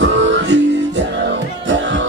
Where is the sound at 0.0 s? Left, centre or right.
Right.